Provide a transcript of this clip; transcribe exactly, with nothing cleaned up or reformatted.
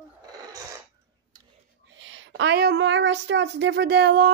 I know my restaurant's different than a lot.